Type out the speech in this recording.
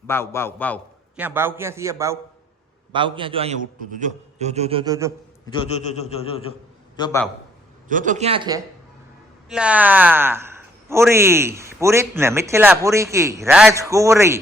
બાવ બાવ બાવ ક્યાં? બાવ ક્યાં છે? બાવ બાવ ક્યાં? જો અહીંયા ઉઠતું હતું. જો જો જો જો જો જો જો જો જો જો જો જો જો જો બાવ જો તો ક્યાં છે? લા પૂરી, પૂરી જ ને, મિથિલા પૂરી કી રાજકુંવરી.